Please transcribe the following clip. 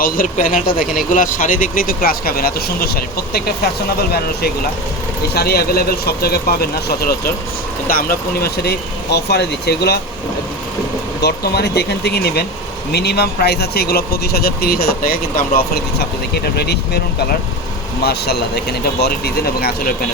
ব্লাউজের প্যানেলটা দেখেন, এগুলা শাড়ি দেখলেই তো ক্রাশ খাবেন, এত সুন্দর শাড়ি। প্রত্যেকটা ফ্যাশনেবল বেনারসি এগুলা। এই শাড়ি অ্যাভেলেবেল সব জায়গায় পাবেন না সচরাচর, কিন্তু আমরা পূর্ণিমা শাড়ি অফারে দিচ্ছি। এগুলা বর্তমানে যেখান থেকে নেবেন মিনিমাম প্রাইস আছে এগুলো 25,000 30,000 টাকা, কিন্তু আমরা অফারে দিচ্ছি আপনাদেরকে। এটা radish maroon colour, মার্শাল্লাহ দেখেন এটা বডি ডিজাইন এবং আঁচলের প্যানেল।